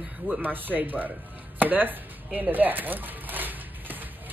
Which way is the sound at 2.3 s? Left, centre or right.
Right.